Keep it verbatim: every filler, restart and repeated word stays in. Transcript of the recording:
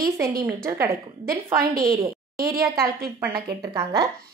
Centimetre கிடைக்கும். Then find area. Area calculate பண்ண கேட்டிருக்காங்க.